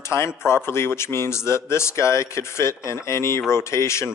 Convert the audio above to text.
Timed properly, which means that this guy could fit in any rotation.